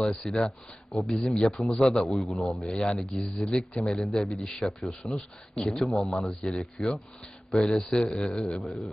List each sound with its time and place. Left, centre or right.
0.2 s a man's voice: centre
2.6 s a man's voice: centre
5.0 s speech: left
5.8 s a man's voice: centre
8.6 s a man's voice: centre